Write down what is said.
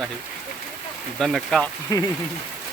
आहे दणका.